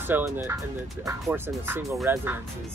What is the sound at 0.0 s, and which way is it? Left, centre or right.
Speech, centre.